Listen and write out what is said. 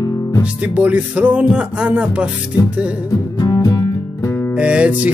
Στην πολυθρόνα αναπαυτείτε, έτσι.